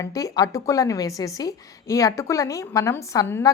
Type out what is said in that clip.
అటుకులని వేసేసి ఈ అటుకులని మనం సన్న.